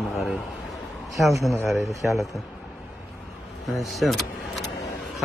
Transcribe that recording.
Qaranglar. Kalitini qaranglar, kalitini. Mana shu.